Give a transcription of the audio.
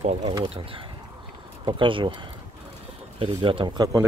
А вот он. Покажу ребятам, как он.